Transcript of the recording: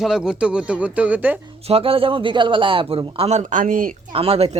সবাই ঘুরতে ঘুরতে ঘুরতে ঘুরতে সকালে যাবো, বিকালবেলা আয়া পড়বো। আমি আমার বাড়িতে।